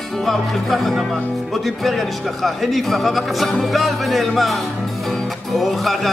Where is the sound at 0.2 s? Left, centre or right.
Centre.